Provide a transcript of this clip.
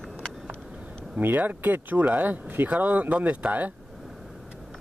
Mirad qué chula, ¿eh? Fijaros dónde está, ¿eh?